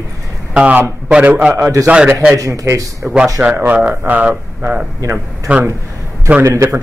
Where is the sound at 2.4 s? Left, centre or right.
Right.